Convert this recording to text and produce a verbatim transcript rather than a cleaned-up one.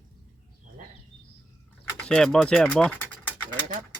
แซ่บบ่แซ่บบ่ นะครับ